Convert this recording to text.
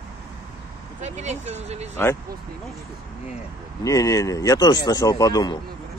Эпилепсия, он же лежит А? после эпилепсии. Не-не-не, я тоже сначала подумал.